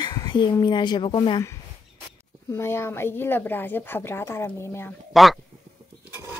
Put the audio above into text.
ꯌꯦꯡꯃꯤꯟꯅꯔꯁꯦꯕꯀꯣ ꯃꯌꯥꯝ꯫ ꯃꯌꯥꯝ, ꯑꯩꯒꯤ ꯂꯕ꯭ꯔꯥꯁꯦ ꯐꯕ꯭ꯔꯥ ꯇꯥꯔꯝꯃꯦ ꯃꯌꯥꯝ꯫